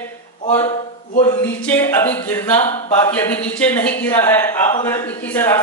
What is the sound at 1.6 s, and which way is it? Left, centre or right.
Speech, centre.